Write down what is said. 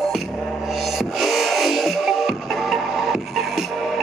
(no speech)